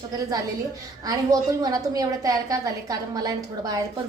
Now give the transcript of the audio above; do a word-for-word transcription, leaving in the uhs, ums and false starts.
वगैरे झालेली. आणि हो, तुम्ही म्हणा तुम्ही एवढे तयार का झाले, कारण मला आहे ना थोडं बाहेर पण.